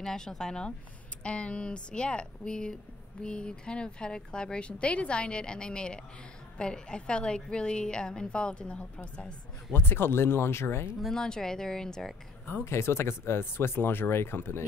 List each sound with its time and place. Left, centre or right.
0.0 s speech: centre
1.2 s speech: left
9.8 s speech: left
11.1 s speech: centre
12.8 s speech: left